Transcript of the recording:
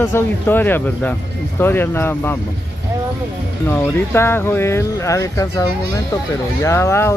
Son historias, ¿verdad? Historias nada más. Bueno, ahorita Joel ha descansado un momento, pero ya va.